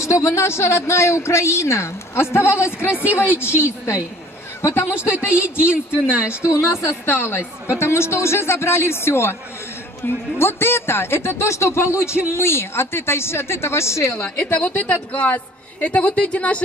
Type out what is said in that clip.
Чтобы наша родная Украина оставалась красивой и чистой. Потому что это единственное, что у нас осталось. Потому что уже забрали все. Вот это то, что получим мы от этого шелла. Это вот этот газ, это вот эти наши.